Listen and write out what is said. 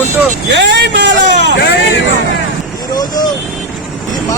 జై మాలా. ఈరోజు ఈ.